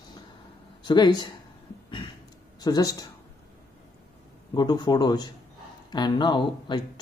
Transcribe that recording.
So guys, so just go to photos, and now I